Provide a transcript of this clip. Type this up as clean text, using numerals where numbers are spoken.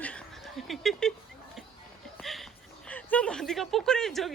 선우 어디가 포크레인 저기.